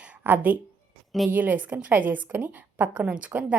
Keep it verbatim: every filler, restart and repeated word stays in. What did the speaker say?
అది నెయ్యిలో వేసుకొని ఫ్రై చేసుకొని పక్కన ఉంచుకొని.